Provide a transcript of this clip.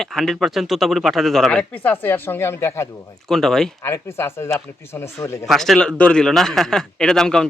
100% তোতাপুরি পাঠাতে ধরাবেন। আরেক পিস আছে, এর সঙ্গে আমি দেখা দেবো ভাই। কোনটা ভাই? আরেক পিস আছে যে আপনি পিছনে চলে গেছে। ফার্স্টে দৌড় দিল না? এটা দাম কেমন?